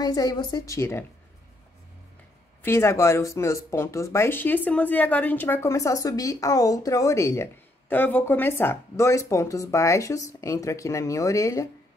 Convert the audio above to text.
Mas aí você tira. Fiz agora os meus pontos baixíssimos e agora a gente vai começar a subir a outra orelha. Então, eu vou começar dois pontos baixos, entro aqui na minha orelha.